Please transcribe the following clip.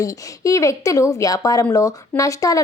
ఈ వ్యక్తులు వ్యాపారంలో నష్టాలను.